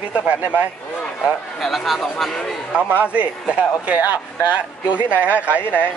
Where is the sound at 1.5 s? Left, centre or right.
Centre.